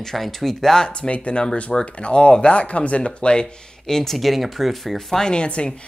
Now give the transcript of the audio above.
Try and tweak that to make the numbers work, and all of that comes into play into getting approved for your financing.